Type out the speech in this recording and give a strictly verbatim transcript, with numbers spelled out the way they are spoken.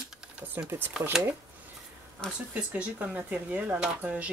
C'est un petit projet. Ensuite, qu'est-ce que j'ai comme matériel? Alors, euh, j'ai